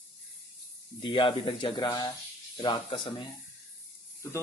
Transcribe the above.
दिया अभी तक जग रहा है, रात का समय है। तो।